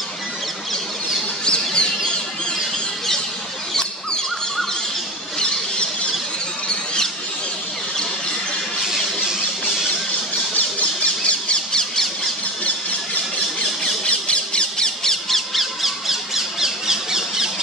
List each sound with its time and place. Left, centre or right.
1.4 s bird: left
10.5 s squawk: left
14.0 s squawk: left
15.0 s squawk: centre